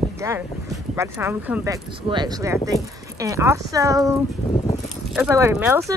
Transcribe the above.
Be done by the time we come back to school, actually, I think. And also, it's like, wait, mail.